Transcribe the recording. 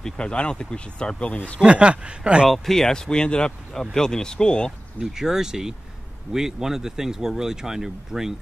Because I don't think we should start building a school. Right. Well, P.S., we ended up building a school. New Jersey, one of the things we're really trying to bring